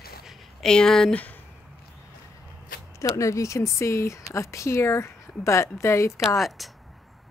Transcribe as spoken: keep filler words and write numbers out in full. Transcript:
And don't know if you can see up here, but they've got